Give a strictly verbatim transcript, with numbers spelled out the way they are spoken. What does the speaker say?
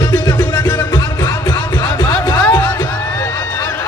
પૂરા કરે. માર માર માર માર માર.